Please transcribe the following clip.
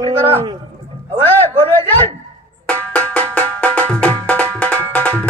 करा. अवे गोलवेजन.